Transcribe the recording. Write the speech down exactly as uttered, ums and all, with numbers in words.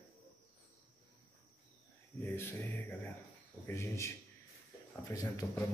E é isso aí, galera. O que a gente apresentou para